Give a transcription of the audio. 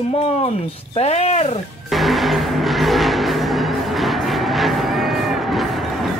Monster.